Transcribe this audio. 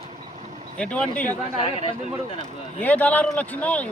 ఎటువంటి ఏ దళారులు వచ్చినా.